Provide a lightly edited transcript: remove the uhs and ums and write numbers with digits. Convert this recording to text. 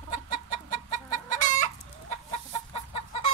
(no speech)